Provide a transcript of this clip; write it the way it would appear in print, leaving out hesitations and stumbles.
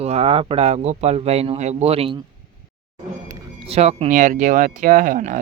તો આ આપણા ગોપાલભાઈનું હે બોરિંગ. છક ન્યાર જેવા થયા છે અને.